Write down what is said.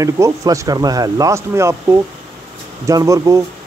को फ्लश करना है। लास्ट में आपको जानवर को।